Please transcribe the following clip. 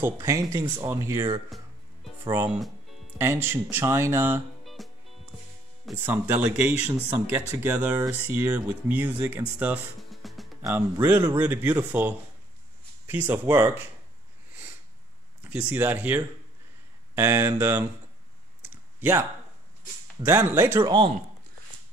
Paintings on here from ancient China. With some delegations, some get-togethers here with music and stuff. Really, really beautiful piece of work. If you see that here. And yeah, then later on,